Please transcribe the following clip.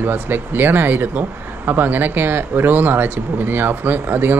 അയൽവാസിലെ കല്യാണമായിരുന്നു. അപ്പോൾ അങ്ങനെയൊക്കെ ഓരോ ഞായറാഴ്ച പോകും. പിന്നെ ജാഫർ അധികം.